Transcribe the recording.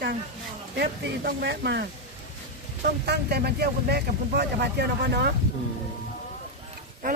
จัง FC ต้องแวะมา ต้องตั้งใจมาเที่ยวคุณแม่กับคุณพ่อจะพาเที่ยวนะพ่อเนาะ อืม